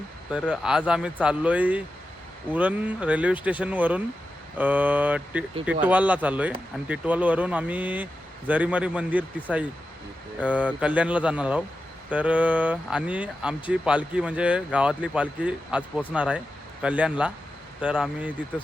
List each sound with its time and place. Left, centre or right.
0.3 s speech: centre